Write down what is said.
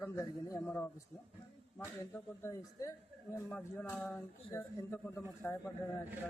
జరిగింది ఎంఆర్ఓ ఆఫీస్లో. మాకు ఎంతో కొంత ఇస్తే మేము మా జీవనాధారానికి ఎంతో కొంత మాకు సహాయపడడానికి.